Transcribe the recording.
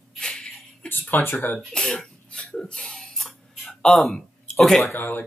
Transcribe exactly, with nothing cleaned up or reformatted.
Just punch your head. Um. Okay. Black eye like.